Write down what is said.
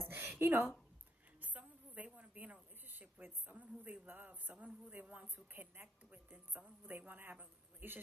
You know, someone who they want to be in a relationship with, someone who they love, someone who they want to connect with, and someone who they want to have a relationship.